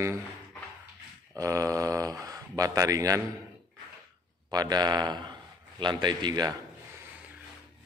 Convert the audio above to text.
Bata ringan pada lantai 3.